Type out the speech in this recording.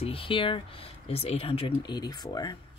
See here is 884.